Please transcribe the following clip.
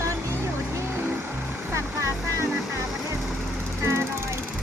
ตอนนี้อยู่ที่ ซันพลาซ่านะคะ ประเทศ ฮานอย